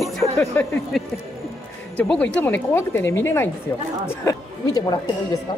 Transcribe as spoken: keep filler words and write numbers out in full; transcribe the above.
ちょ、僕いつもね、怖くてね、見れないんですよ。見てもらってもいいですか？